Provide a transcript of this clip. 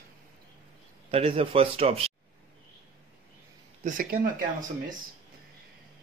That is the first option. The second mechanism is